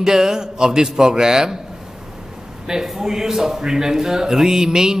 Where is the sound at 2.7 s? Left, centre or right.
Centre.